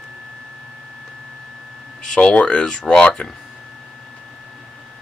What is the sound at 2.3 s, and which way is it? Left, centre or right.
Speech, left.